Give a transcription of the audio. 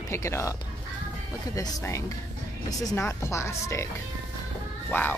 Pick it up. Look at this thing. This is not plastic. Wow.